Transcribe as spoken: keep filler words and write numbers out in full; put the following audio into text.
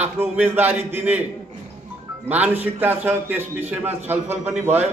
आफ्नो उम्मेदवारी दिने मानसिकता छ, त्यस विषयमा छलफल पनि भयो।